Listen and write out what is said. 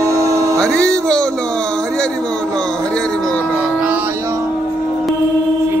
ହରି ବୋଲ, ହରି ହରି ବୋଲ, ହରି ହରି ବୋଲ।